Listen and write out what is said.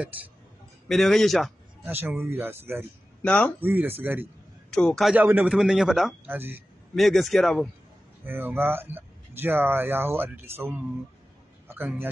Me da kake sha? Na shan wiwi da sigari. Na? Wiwi da sigari. To ka ji abin da mutumin nan ya faɗa? Na ji. Me gaskiyar abin? Eh, ga jiya ya hau a da mu akan ya.